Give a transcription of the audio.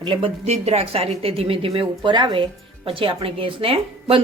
એટલે બધી જ દ્રાક્ષ આ રીતે ધીમે ધીમે ઉપર આવે પછી આપણે ગેસને બંધ.